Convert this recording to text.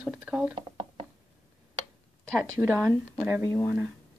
What it's called. Tattooed On, whatever you want to.